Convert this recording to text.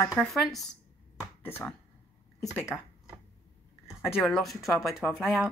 My preference, this one. It's bigger. I do a lot of 12 by 12 layout.